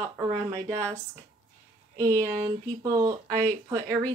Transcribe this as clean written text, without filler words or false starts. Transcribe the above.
Around my desk, and people, I put everything.